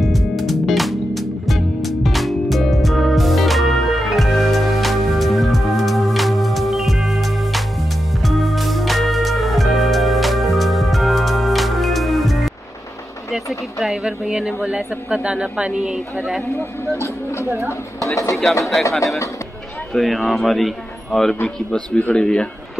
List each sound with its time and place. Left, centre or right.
0.0 s music: centre
13.3 s speech: centre
17.0 s speech: left
18.6 s speech: centre
19.9 s a man's voice: centre
21.9 s speech: left
22.2 s speech: centre